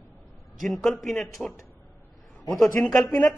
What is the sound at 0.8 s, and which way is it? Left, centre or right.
Speech, centre.